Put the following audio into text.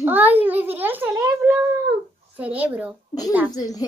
¡Ay, se me frío el cerebro! Cerebro.